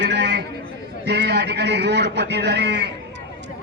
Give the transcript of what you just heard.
नाही ते या ठिकाणी रोडपती झाले.